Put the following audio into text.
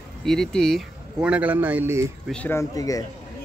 ಈ ರೀತಿ ಕೋಣಗಳನ್ನು ಇಲ್ಲಿ ವಿಶ್ರಾಂತಿಗೆ.